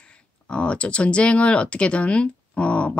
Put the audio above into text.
전쟁을 어떻게든